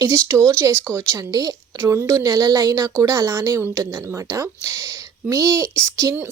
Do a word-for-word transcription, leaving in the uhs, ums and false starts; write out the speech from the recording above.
ఇది స్టోర్ చేసుకోవచ్చండి, రెండు నెలలైనా కూడా అలానే ఉంటుందన్నమాట. మీ స్కిన్.